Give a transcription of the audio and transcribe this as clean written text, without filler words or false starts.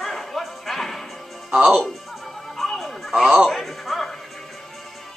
Oh. Oh.